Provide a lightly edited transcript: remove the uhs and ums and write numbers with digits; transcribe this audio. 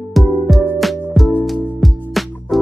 (no speech)